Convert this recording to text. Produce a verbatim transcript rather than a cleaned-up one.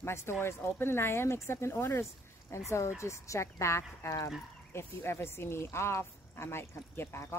My store is open and I am accepting orders. And so just check back. Um, if you ever see me off, I might come, get back on.